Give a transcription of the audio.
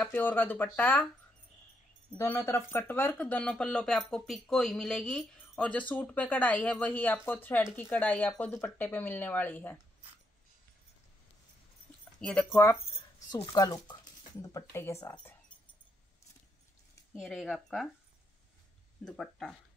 Pure का दुपट्टा, दोनों तरफ कटवर्क, दोनों पल्लों पे आपको पिको ही मिलेगी। और जो सूट पे कढ़ाई है वही आपको थ्रेड की कढ़ाई आपको दुपट्टे पे मिलने वाली है। ये देखो आप सूट का लुक दुपट्टे के साथ, ये रहेगा आपका दुपट्टा।